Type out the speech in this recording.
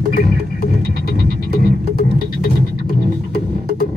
(no speech)